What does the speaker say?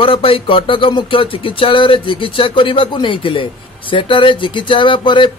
ଖବର ପାଇ କଟକ ମୁଖ୍ୟ ଚିକିତ୍ସାଳୟରେ ଚିକିତ୍ସା କରିବାକୁ ନେଇଥିଲେ। ସେଠାରେ ଚିକିତ୍ସା ହେବା ପରେ।